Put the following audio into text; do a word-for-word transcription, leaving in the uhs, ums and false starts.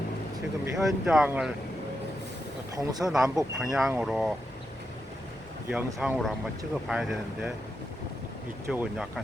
지금 현장을 동서남북 방향으로 영상으로 한번 찍어 봐야 되는데 이쪽은 약간.